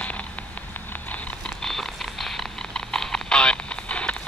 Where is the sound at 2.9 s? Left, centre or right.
Centre.